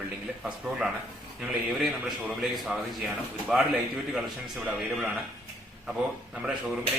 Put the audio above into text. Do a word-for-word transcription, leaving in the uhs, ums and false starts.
ബിൽഡിംഗിൽ first ഫ്ലോറിലാണ്. ഞങ്ങൾ ഏവരെയും നമ്മുടെ ഷോറൂമിലേക്ക് സ്വാഗതം ചെയ്യാണ്. ഒരുപാട് light weight collections ഇവിടെ അവൈലബിൾ ആണ്. അപ്പോൾ നമ്മുടെ ഷോറൂമിലേക്ക്.